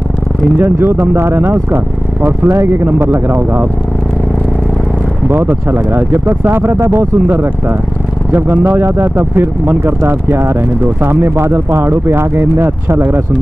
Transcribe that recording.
Engine जो दमदार है ना उसका, और फ्लैग एक नंबर लग रहा होगा अब, बहुत अच्छा लग रहा है। जब तक साफ रहता है बहुत सुंदर लगता है, जब गंदा हो जाता है तब फिर मन करता है अब क्या रहने दो। सामने बादल पहाड़ों पे आ गए, इतना अच्छा लग रहा है, सुंदर।